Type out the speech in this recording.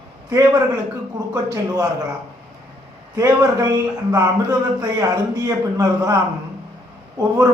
தேவர்களுக்கு கொடுக்க செல்வார்களாம். தேவர்கள் அந்த அமிர்தத்தை அருந்திய பின்னர் தான் ஒவ்வொரு